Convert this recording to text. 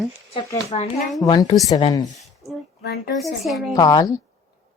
Chapter 1. 1 to 7. 1 to 7. Paul.